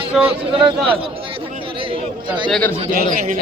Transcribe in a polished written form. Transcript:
1100।